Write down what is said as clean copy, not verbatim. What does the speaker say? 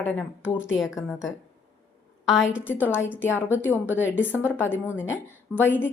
പഠനം പൂർത്തിയാക്കുന്നത്. 1969 ഡിസംബർ 13-ന് വൈദിക